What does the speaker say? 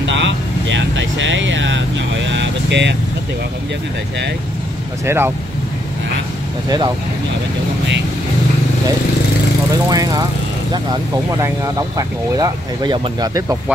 Đó, và anh tài xế ngồi bên kia, thích thì qua phỏng vấn anh tài xế. Tài xế đâu? Tài xế đâu? Ngồi bên chỗ công an. Để ngồi bên công an hả? Chắc là anh cũng đang đóng phạt nguội đó. Thì bây giờ mình tiếp tục qua.